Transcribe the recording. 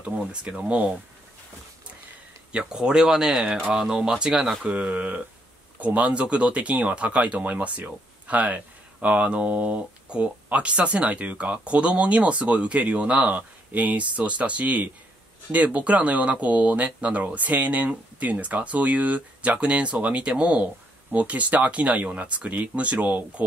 と思うんですけども、いや、これはね、間違いなく、こう、満足度的には高いと思いますよ。はい。こう、飽きさせないというか、子供にもすごい受けるような演出をしたし、で、僕らのようなこうね、なんだろう、青年っていうんですか、そういう若年層が見ても、もう決して飽きないような作り、むしろ、こ